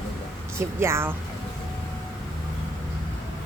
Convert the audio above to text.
คลิปยาว